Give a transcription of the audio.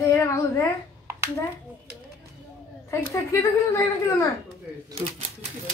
এটা ভালো দে দে। থাক থাক, এটা কিলো না, এটা কিলো না।